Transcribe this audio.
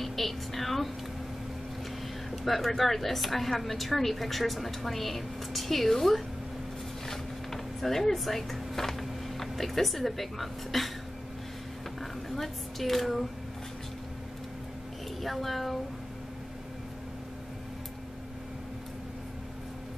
28th now. But regardless, I have maternity pictures on the 28th too. So there is like this is a big month. And let's do a yellow.